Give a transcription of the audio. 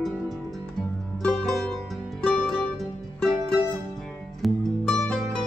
(no speech)